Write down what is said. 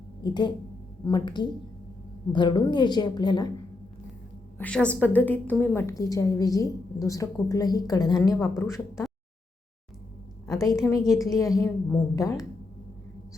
इथे मटकी भरडून घ्यायची आपल्याला. अशाच पद्धतीत तुम्ही मटकीच्या ऐवजी दुसरं कुठलंही कडधान्य वापरू शकता. आता इथे मी घेतली आहे मूग डाळ.